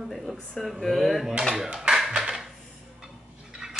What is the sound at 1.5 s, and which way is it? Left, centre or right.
Speech, centre.